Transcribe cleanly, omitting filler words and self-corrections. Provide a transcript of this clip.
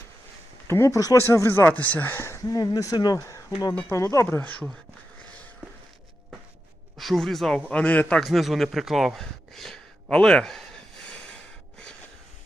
Тому прийшлося врізатися. Ну, не сильно воно, напевно, добре, що врізав, а не так знизу не приклав. Але.